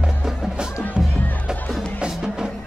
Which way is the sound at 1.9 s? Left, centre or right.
Centre.